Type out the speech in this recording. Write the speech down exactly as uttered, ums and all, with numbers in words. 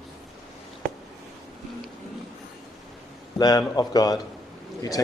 Lamb of God, you take